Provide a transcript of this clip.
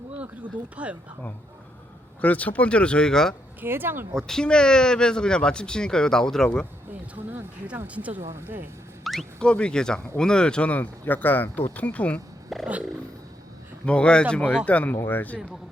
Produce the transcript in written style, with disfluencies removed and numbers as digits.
뭐야, 그리고 높아요. 다. 그래서 첫 번째로 저희가 게장을 티맵에서 그냥 맛집 치니까 여기 나오더라고요. 네, 저는 게장을 진짜 좋아하는데. 두꺼비 게장. 오늘 저는 약간 또 통풍 먹어야지 뭐. 먹어. 일단은 먹어야지. 그래, 먹어.